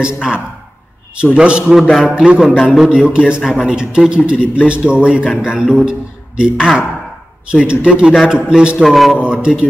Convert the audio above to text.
app. So just scroll down, click on download the OKX app, and it will take you to the Play Store where you can download the app. So it will take you either to Play Store or take you